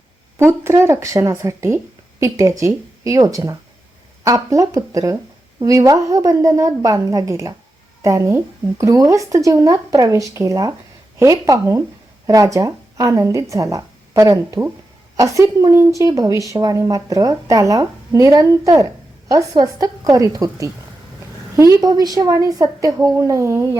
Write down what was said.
पुत्र रक्षणासाठी पित्याची योजना. आपला पुत्र विवाह बंधनात बांधला गेला, त्याने गृहस्थ जीवनात प्रवेश केला हे पाहून राजा आनंदित झाला. परंतु असित मुनींची भविष्यवाणी मात्र त्याला निरंतर अस्वस्थ करीत होती. ही भविष्यवाणी सत्य होऊ नये.